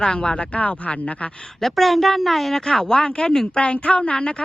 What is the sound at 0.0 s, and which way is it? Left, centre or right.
Speech, left.